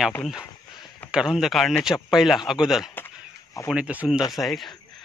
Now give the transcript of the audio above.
आपण करवंद काढण्याच्या पहिला अगोदर आपण इथं सुंदरसा एक.